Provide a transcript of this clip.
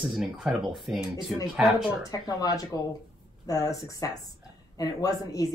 This is an incredible thing to It's an incredible capture. Technological success, and it wasn't easy.